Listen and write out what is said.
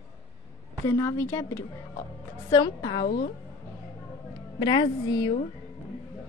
19 de abril. Ó, São Paulo, Brasil.